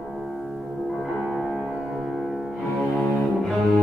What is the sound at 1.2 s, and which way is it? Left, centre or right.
Music, centre.